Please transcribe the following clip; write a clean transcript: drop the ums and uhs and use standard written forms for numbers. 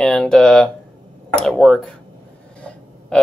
And at work.